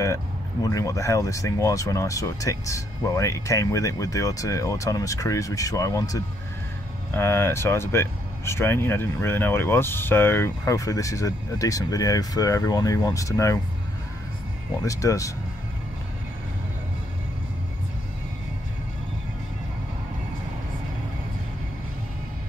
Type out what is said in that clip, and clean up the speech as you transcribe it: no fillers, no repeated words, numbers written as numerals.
Wondering what the hell this thing was when I sort of ticked, well, it came with it with the autonomous cruise, which is what I wanted. So I was a bit strange, you know, I didn't really know what it was. So hopefully this is a decent video for everyone who wants to know what this does.